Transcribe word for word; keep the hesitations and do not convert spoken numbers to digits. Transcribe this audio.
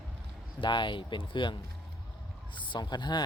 ได้เป็นเครื่อง สองพันห้า